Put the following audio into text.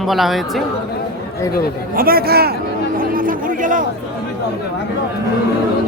বলা হয়েছে এই গরুটা। মাথা ঘুরে গেল।